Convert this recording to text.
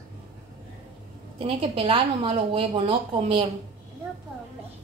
Tenés que pelar nomás los huevos, no comer. No comer.